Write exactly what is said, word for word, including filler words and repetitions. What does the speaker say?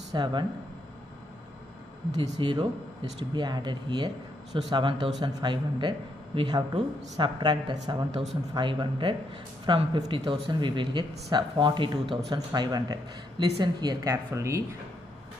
seven, the zero is to be added here. So seven thousand five hundred. We have to subtract that seven thousand five hundred from fifty thousand, we will get forty-two thousand five hundred. Listen here carefully.